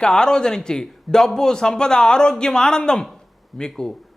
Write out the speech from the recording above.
ఆ రోజు నుంచి డబ్బు, సంపద, ఆరోగ్యం, ఆనందం మీకు.